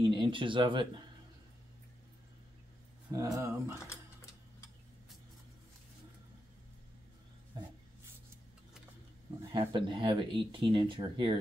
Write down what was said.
Inches of it. I happen to have an 18 incher here,